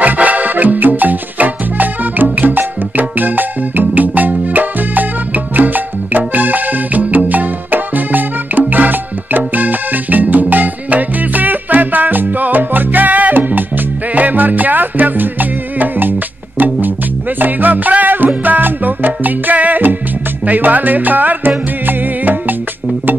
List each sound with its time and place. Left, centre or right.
0.0 s music: right